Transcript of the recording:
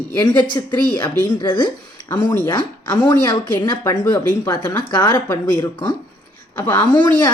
NH3 அப்படின்றது ammonia. அமோனியாவுக்கு என்ன பண்பு அப்படின்னு பார்த்தோம்னா கார பண்பு இருக்கும். அப்போ அமோனியா.